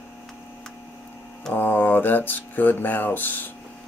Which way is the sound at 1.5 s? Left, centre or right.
Left.